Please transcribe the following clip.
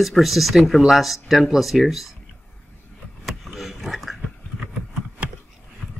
Is persisting from last 10 plus years.